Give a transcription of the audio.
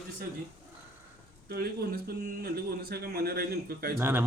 दिसायची तळी गोनस, पण म्हणलं गोनस आहे का मनार आहे नेमकं काय? नाही नाही.